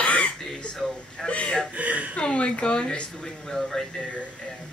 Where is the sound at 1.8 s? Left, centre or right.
Right.